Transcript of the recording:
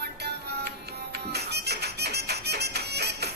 అంటావా అమ్మవా?